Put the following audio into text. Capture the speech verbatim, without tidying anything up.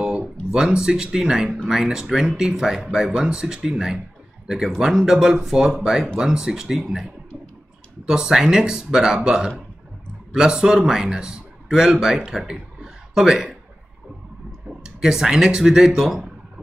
One sixty nine minus twenty five by one sixty nine એટલે કે one double four by one sixty nine. તો sine x બરાબર plus or minus twelve by thirteen. હવે કે sine x વિધેય તો.